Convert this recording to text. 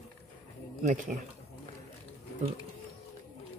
देखिए।